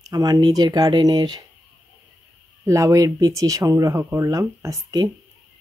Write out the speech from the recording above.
আমার নিজের গার্ডেনের লাউয়ের বিচি সংগ্রহ করলাম আজকে।